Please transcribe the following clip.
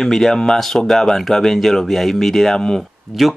Kuyimirira mu maaso g'abantu ab'enjawulo byayimiriramu.